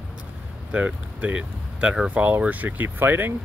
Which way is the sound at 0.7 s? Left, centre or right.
Right.